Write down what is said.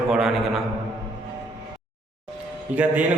పెట్టుకోవడానికన్నా. ఇక దీని.